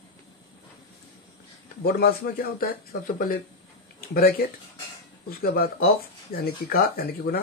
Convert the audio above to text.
BODMAS में क्या होता है, सबसे पहले ब्रैकेट, उसके बाद ऑफ यानी कि का यानी कि गुना।